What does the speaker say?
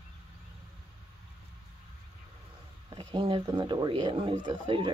I can't open the door yet and move the food.